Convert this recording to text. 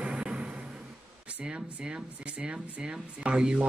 Sam, Sam, Sam, Sam, Are you